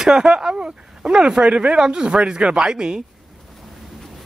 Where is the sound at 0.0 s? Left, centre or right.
Right.